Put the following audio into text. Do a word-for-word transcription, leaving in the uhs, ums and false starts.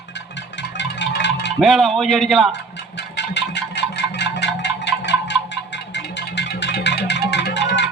மேளம் ஓங்கி அடிக்கலாம்.